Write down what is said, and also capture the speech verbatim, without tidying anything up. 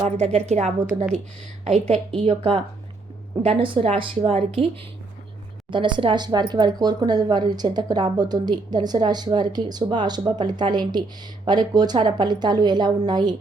వారి దగ్గరికి రాబోతున్నది. అయితే ఈ యొక్క ధనుసు రాశి వారికి ధనుసు రాశి వారికి వారు కోరుకున్నది వారి చెంతకు రాబోతుంది. ధనుసు రాశి వారికి శుభ అశుభ ఫలితాలు ఏంటి? వారి గోచార ఫలితాలు ఎలా ఉన్నాయి?